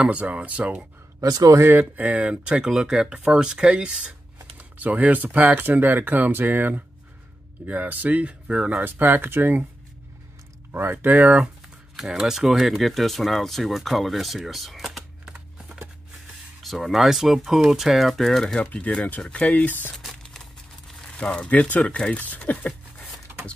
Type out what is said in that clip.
Amazon. So let's go ahead and take a look at the first case. So here's the packaging that it comes in. You guys see, very nice packaging right there. And let's go ahead and get this one out and see what color this is. So a nice little pull tab there to help you get into the case. Get to the case. Let's